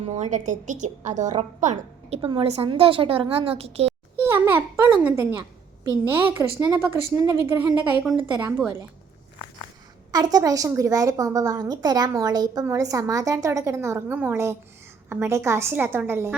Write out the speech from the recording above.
മോളുടെ അടുത്ത് എത്തിക്കും, അത് ഉറപ്പാണ്. ഇപ്പം മോള് സന്തോഷമായിട്ട് ഉറങ്ങാൻ നോക്കിക്കേ. ഈ അമ്മ എപ്പോഴും അങ്ങനെ തന്നെയാ. പിന്നെ കൃഷ്ണനപ്പം കൃഷ്ണന്റെ വിഗ്രഹം എന്റെ കൈ കൊണ്ട് തരാൻ പോവല്ലേ. അടുത്ത പ്രാവശ്യം ഗുരുവായൂർ പോകുമ്പോൾ വാങ്ങിത്തരാം മോളെ. ഇപ്പം മോള് സമാധാനത്തോടെ കിടന്ന് ഉറങ്ങും മോളെ. അമ്മയുടെ കാശില്ലാത്തോണ്ടല്ലേ.